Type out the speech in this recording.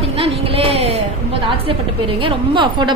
நீங்களே ரொம்ப ஆச்சரியப்பட்டு போயிருவீங்க. ரொம்ப அஃபோர்டபுள்.